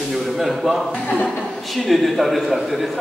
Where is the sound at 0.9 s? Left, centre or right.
Left.